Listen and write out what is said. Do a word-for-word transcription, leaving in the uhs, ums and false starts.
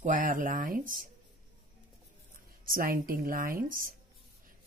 Square lines, slanting lines.